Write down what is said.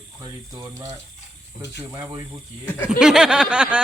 คอยรีโตนว่าเพิ่นซื้อมาบ่มีผู้กิน